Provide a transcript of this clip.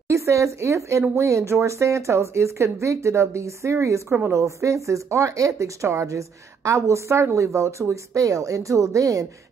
He says if and when George Santos is convicted of these serious criminal offenses or ethics charges, I will certainly vote to expel. Until then,